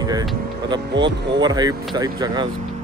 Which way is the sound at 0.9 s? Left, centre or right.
Right.